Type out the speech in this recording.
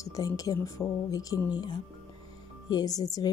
To thank him for waking me up. Yes, it's very